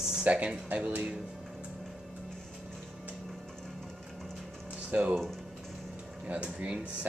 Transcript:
Second, I believe. So, yeah, the green.